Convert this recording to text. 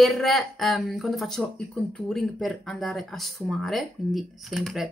Per quando faccio il contouring, per andare a sfumare, quindi sempre.